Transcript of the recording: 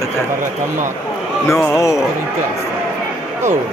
Barretta a mano. No, oh. In testa. Oh.